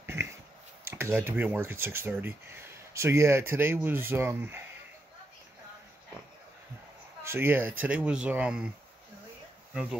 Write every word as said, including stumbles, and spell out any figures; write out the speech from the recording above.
'Cause I had to be at work at six thirty. So yeah, today was, um, so yeah, today was, um, another